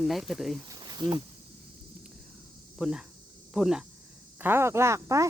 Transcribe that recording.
ได้ก็เลย พุ่นน่ะพุ่นน่ะ ขาวออกลากไป